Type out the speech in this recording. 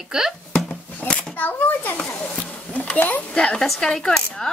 行く？おばあちゃんから行って。じゃあ私から行くわよ。